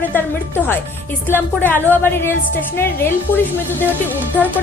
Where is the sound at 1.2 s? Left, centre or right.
Centre.